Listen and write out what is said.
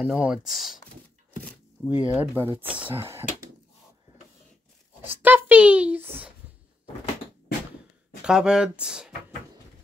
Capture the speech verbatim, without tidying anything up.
I know it's weird, but it's uh, stuffies. Cupboards.